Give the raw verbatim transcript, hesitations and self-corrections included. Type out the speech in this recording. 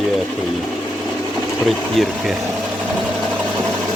Тої притірки.